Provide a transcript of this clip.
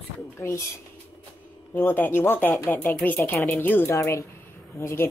Scoop grease. You want that grease that kind of been used already. As you get